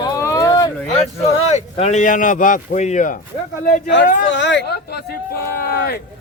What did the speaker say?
860. તળિયાનો ભાગ ખોલ્યો. 860.